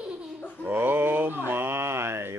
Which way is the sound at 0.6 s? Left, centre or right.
Right.